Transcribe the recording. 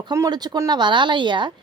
ముఖం ముడుచుకున్న వరాలయ్య.